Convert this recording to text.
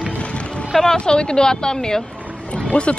Come on so we can do our thumbnail. What's the